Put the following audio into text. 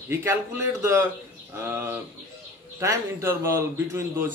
He calculated the time interval between those.